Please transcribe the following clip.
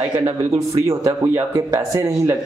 करना बिल्कुल फ्री होता है, कोई आपके पैसे नहीं लगते।